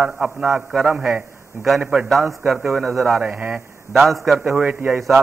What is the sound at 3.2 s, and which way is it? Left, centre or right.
Speech, right.